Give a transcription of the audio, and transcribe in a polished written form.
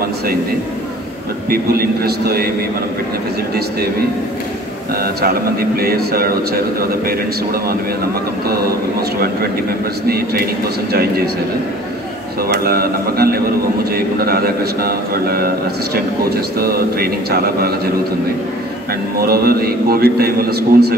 Months అయింది. But people ఇంట్రెస్ట్తో ఏమి, మనం పెట్టిన ఫెసిలిటీస్తో ఏమి, చాలామంది ప్లేయర్స్ వచ్చారు. తర్వాత పేరెంట్స్ కూడా మన మీద నమ్మకంతో ఆల్మోస్ట్ 120 మెంబర్స్ని ట్రైనింగ్ కోసం జాయిన్ చేశారు. సో వాళ్ళ నమ్మకాన్ని ఎవరు వమ్ము చేయకుండా రాధాకృష్ణ వాళ్ళ అసిస్టెంట్ కోచెస్తో ట్రైనింగ్ చాలా బాగా జరుగుతుంది. And more over ఈ కోవిడ్ టైం వల్ల స్కూల్స్.